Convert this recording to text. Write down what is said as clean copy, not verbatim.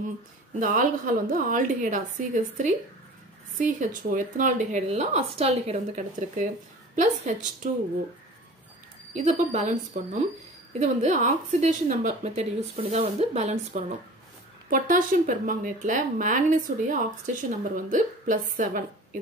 இந்த ஆல்கஹால் வந்து ஆல்டிஹைடா CH3CHO எத்தனால்டிஹைடெல்லாம் acetaldehyde வந்து கிடச்சிருக்கு, ப்ளஸ் H2O. இது இப்போ பேலன்ஸ் பண்ணணும். இது வந்து oxidation number method use பண்ணி தான் வந்து பேலன்ஸ் பண்ணணும். பொட்டாசியம் பெர்மாங்கனேட்டில் மேங்கனீஸுடைய ஆக்சிடேஷன் நம்பர் வந்து +7.